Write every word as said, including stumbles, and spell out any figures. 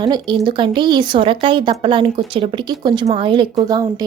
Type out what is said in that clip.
ఎందుకంటే ఈ సొరకాయ దప్పలానికి వచ్చేటప్పటికి కొంచెం ఆయిల్ ఎక్కువగా ఉంటే.